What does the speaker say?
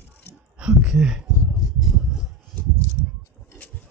Okay.